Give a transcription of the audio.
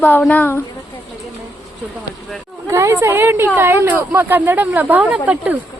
భావన గాయస్ అయ్యండి కాయలు మాకు అందడంలో. భావన పట్టు.